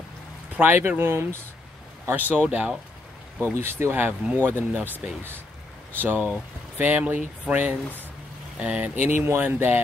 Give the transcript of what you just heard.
Private rooms are sold out, but we still have more than enough space. So family, friends, and anyone that